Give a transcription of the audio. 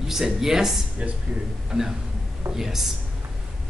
You said yes? Yes, period. No. Yes.